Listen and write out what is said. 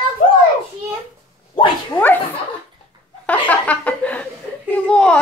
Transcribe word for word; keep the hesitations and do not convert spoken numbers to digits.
Ой! Ой! Милан!